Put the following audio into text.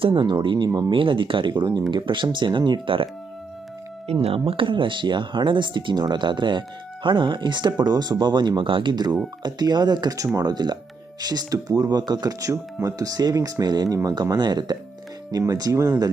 ನೋಡಿ ನಿಮ್ಮ ಮೇಲಧಿಕಾರಿಗಳು ನಿಮಗೆ ಪ್ರಶಂಸೆಯನ್ನು ನೀಡ್ತಾರೆ. ಇನ್ನು ಮಕರ ರಾಶಿಯ ಹಣದ ಸ್ಥಿತಿ ನೋಡೋದಾದರೆ, ಹಣ ಇಷ್ಟಪಡುವ ಸ್ವಭಾವ ನಿಮಗಾಗಿದ್ದರೂ ಅತಿಯಾದ ಖರ್ಚು ಮಾಡೋದಿಲ್ಲ. ಶಿಸ್ತುಪೂರ್ವಕ ಖರ್ಚು ಮತ್ತು ಸೇವಿಂಗ್ಸ್ ಮೇಲೆ ನಿಮ್ಮ ಗಮನ ಇರುತ್ತೆ. ನಿಮ್ಮ ಜೀವನದಲ್ಲಿ.